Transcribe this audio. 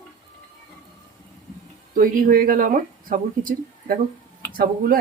তৈরি হয়ে গেল আমার সাবুর খিচুড়ি। দেখো সাবুগুলো।